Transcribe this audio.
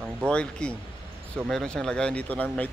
Ang Broil King. So meron siyang lagayan dito ng may